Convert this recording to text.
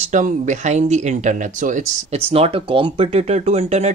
Behind the internet. So it's not a competitor to internet.